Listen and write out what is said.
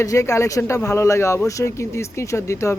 যে কালেকশনটা ভালো লাগে অবশ্যই কিন্তু স্ক্রিনশট দিতে হবে।